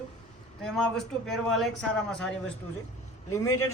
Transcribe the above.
તો એમાં વસ્તુ પહેરવા લાયક સારામાં સારી વસ્તુ છે. લિમિટેડ.